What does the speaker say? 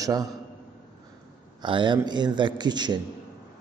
I am in the kitchen.